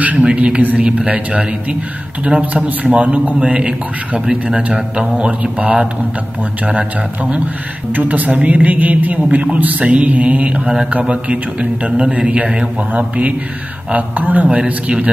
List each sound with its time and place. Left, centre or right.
0.0 s a woman's voice: right; by 4.6 s centre
7.9 s a woman's voice: right
14.5 s a man's voice: right